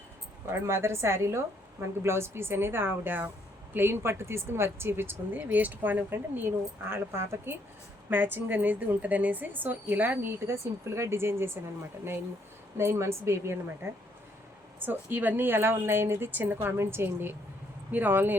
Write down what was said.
వాళ్ళ మదర్ శారీలో మనకి బ్లౌజ్ పీస్ అనేది ఆవిడ ప్లెయిన్ పట్టు తీసుకుని వర్క్ చేయించుకుంది. వేస్ట్ పోనివ్వకంటే నేను వాళ్ళ పాపకి మ్యాచింగ్ అనేది ఉంటుంది అనేసి సో ఇలా నీట్గా సింపుల్గా డిజైన్ చేశాను అనమాట. 9 మంత్స్ బేబీ అనమాట. సో ఇవన్నీ ఎలా ఉన్నాయనేది చిన్న కామెంట్ చేయండి. మీరు ఆన్లైన్.